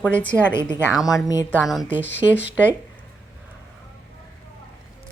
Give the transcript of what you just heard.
করেছি। আর এদিকে আমার মেয়ের তো আনন্দের শেষটাই।